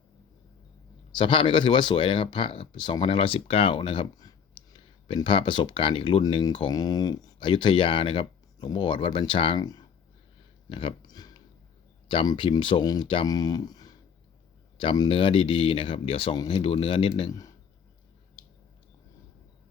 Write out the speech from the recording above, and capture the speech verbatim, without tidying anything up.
สภาพนี้ก็ถือว่าสวยนะครับ พระ สองพันห้าร้อยสิบเก้า นะครับ เป็นพระประสบการณ์อีกรุ่นหนึ่งของอยุธยานะครับ หลวงพ่อออดวัดบัญช้าง นะครับ จำพิมพ์ทรงจำ จำเนื้อดีๆนะครับ เดี๋ยวส่องให้ดูเนื้อนิดนึง